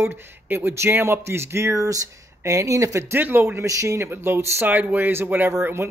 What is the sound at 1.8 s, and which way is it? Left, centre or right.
Speech, right.